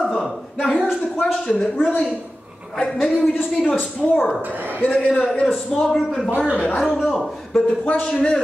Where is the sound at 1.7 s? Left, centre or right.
Left.